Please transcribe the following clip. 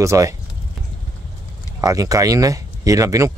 Olha. Alguém caindo, né? E ele bem no